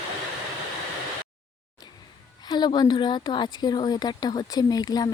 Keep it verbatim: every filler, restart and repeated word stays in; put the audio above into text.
Hello বন্ধুরা, তো আজকের ওয়েদারটা হচ্ছে মেঘলা।